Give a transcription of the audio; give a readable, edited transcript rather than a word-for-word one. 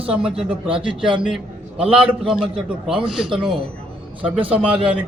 సంబంధించిన ప్రాచుర్యాన్ని, పల్నాడుకు సంబంధించిన ప్రాముఖ్యతను సభ్య సమాజానికి.